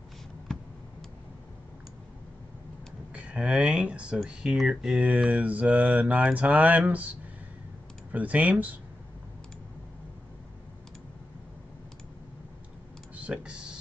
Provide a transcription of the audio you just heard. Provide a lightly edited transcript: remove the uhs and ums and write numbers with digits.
Okay, so here is 9 times for the teams. 6.